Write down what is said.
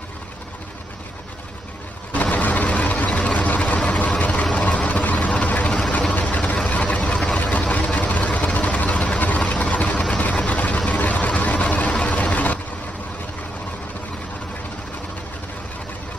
(no speech)